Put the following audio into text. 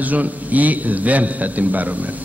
Ή δεν θα την πάρουμε.